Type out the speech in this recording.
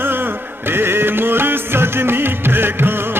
रे मोर सजनी के गाँव।